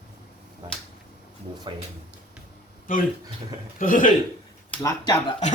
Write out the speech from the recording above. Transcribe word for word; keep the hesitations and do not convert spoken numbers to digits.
ไป บูเฟ่ เฮ้ย เฮ้ย รักจัดอะ